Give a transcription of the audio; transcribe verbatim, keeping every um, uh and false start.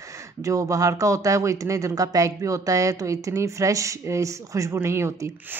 जो बाहर का होता है वो इतने दिन का पैक भी होता है तो इतनी फ्रेश खुशबू नहीं होती।